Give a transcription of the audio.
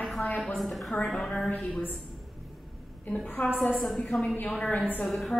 My client wasn't the current owner. He was in the process of becoming the owner, and so the current